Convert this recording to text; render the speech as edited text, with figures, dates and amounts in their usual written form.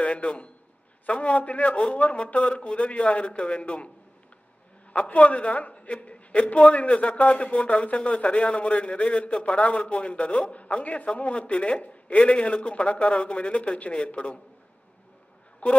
வேண்டும். சமூகத்திலே ஒருவர் மற்றவருக்கு உதவியாக இருக்க வேண்டும். அப்போதுதான் எப்போது இந்த ஜக்காத்து போன்ற அம்சங்கள் சரியான முறையில் நிறைவேற்றப்படாமல் போகின்றதோ அங்கே சமூகத்திலே ஏழைகளுக்கும் பணக்காரர்களுக்கும் இடையிலே பிரச்சனை ஏற்படும்.